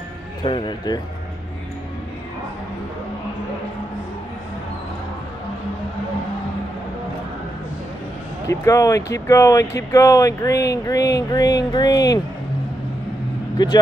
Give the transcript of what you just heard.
Turn right there. Keep going, keep going, keep going. Green, green, green, green. Good job.